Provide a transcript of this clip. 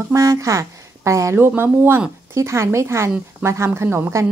มากๆค่ะ แปรรูปมะม่วงที่ทานไม่ทันมาทำขนมกัน